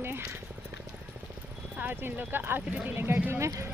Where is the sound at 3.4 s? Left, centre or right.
Right.